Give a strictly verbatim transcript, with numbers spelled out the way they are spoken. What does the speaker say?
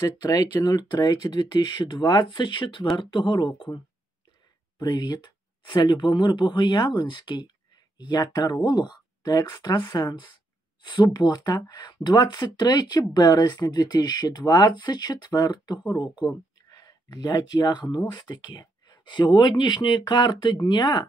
третє нуль третє дві тисячі двадцять четвертого року. Привіт, це Любомир Богоявленський. Я таролог та екстрасенс. Субота, двадцять третє березня дві тисячі двадцять четвертого року. Для діагностики сьогоднішньої карти дня.